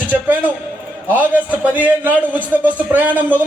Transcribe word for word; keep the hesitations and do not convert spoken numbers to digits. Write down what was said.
చెప్పాను, ఆగస్టు పదిహేను నాడు ఉచిత బస్సు ప్రయాణం మొదలు.